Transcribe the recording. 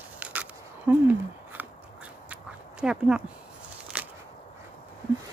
แซ่บพี่น้อง